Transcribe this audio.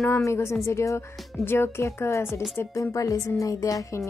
No, amigos, en serio, yo que acabo de hacer este penpal es una idea genial.